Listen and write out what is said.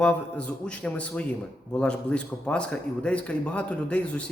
З учнями своїми. Була ж близько Пасха іудейська, і багато людей з усієї